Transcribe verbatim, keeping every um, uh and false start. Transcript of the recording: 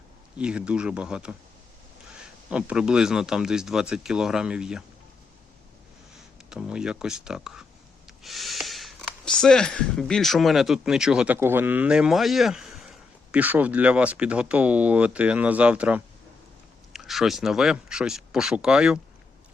Їх дуже багато. Ну, приблизно там десь двадцять кілограмів є. Тому якось так. Все, більше у мене тут нічого такого немає. Пішов для вас підготовувати на завтра щось нове, щось пошукаю.